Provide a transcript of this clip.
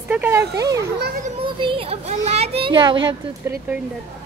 Look at our babe. Remember the movie of Aladdin? Yeah, we have to return that.